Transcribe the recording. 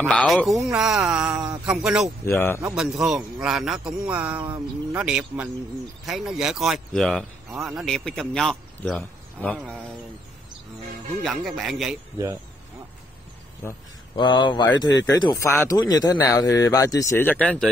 Bảo cuốn nó không có nu. Dạ. Nó bình thường là nó cũng nó đẹp, mình thấy nó dễ coi. Dạ. Đó, nó đẹp cái chùm nho. Dạ. Đó là hướng dẫn các bạn vậy. Dạ. Đó. Vậy thì kỹ thuật pha thuốc như thế nào thì ba chia sẻ cho các anh chị.